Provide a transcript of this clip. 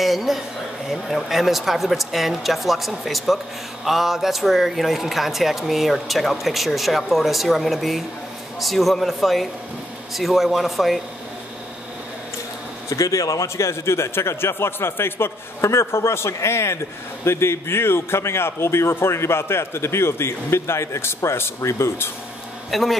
N, I know M is popular, but it's N, Jeff Luxon, Facebook. That's where, you know, you can contact me or check out pictures, check out photos, see where I'm going to be, see who I'm going to fight, see who I want to fight. It's a good deal. I want you guys to do that. Check out Jeff Luxon on Facebook, Premier Pro Wrestling, and the debut coming up. We'll be reporting about that, the debut of the Midnight Express reboot. And let me